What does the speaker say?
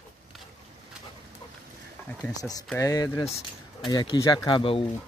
Aí tem essas pedras. Aí aqui já acaba o.